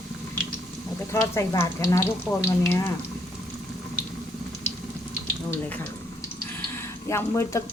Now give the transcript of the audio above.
เราจะทอดใส่บาตรกันนะทุกคนวันนี้ นู่นเลยค่ะ ยังมืดตะ